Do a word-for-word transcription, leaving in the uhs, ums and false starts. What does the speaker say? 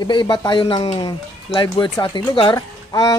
Iba-iba tayo ng live weight sa ating lugar. Ang